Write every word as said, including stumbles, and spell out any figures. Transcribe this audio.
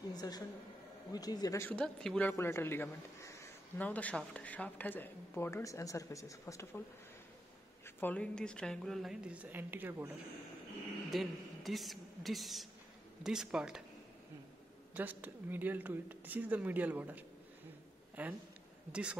Insertion which is attached to the fibular collateral ligament. Now the shaft. Shaft has borders and surfaces. First of all, following this triangular line, this is the anterior border. Then this this this part, just medial to it, this is the medial border, and this.